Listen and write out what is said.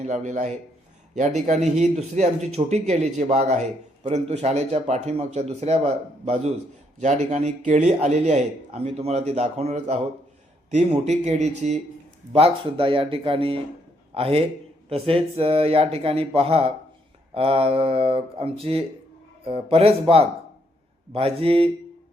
लावलेला आहे. या ठिकाणी ही दुसरी आमची छोटी केळीची बाग आहे, परंतु शाळेच्या पाठीमागच्या दुसऱ्या बाजूस ज्या ठिकाणी केळी आलेली आहेत, आम्ही तुम्हाला ती दाखवणारच आहोत. ती मोठी केळीची बागसुद्धा या ठिकाणी आहे. तसेच या ठिकाणी पहा, आमची परसबाग भाजी.